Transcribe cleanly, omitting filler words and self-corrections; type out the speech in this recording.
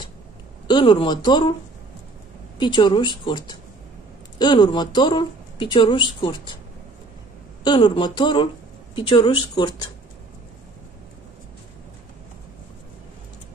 În următorul picioruș scurt. În următorul picioruș scurt. În următorul picioruș scurt.